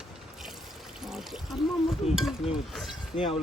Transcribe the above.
நீ ஊத்து. நீ.